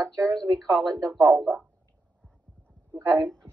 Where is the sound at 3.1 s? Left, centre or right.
Centre.